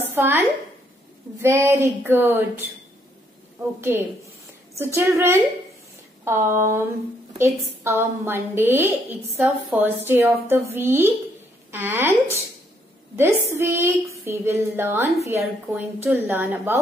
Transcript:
Fun? Very good. Okay. So children, it's a Monday. It's a first day of the week, and this week we are going to learn about